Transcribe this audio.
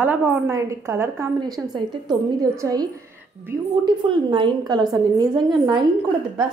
బాగున్నాయండి. Colour combinations అయితే 9 వచ్చాయి. బ్యూటిఫుల్ 9 కలర్స్ అండి. నిజంగా 9 కూడా the best.